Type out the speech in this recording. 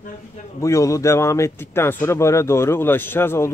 Bu yolu devam ettikten sonra bara doğru ulaşacağız.